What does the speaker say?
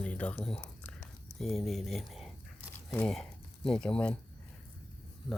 นี่ดอกหนึ่ง นี่ นี่ นี่ นี่ นี่ก็แม่น ด